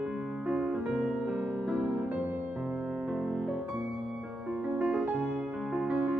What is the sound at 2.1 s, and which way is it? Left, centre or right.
Music, right.